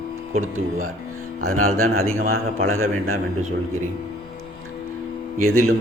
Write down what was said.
கொடுத்து விடுவார். அதனால்தான் அதிகமாக பழக வேண்டாம் என்று சொல்கிறேன். எதிலும்.